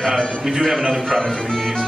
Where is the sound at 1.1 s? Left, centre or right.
Centre.